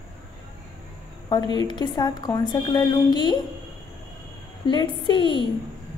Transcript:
और रेड के साथ कौन सा कलर लूँगी? Let's see.